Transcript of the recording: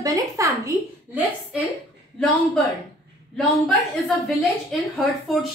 Bennet family lives in Longbourn. Longbourn is a village in Hertfordshire.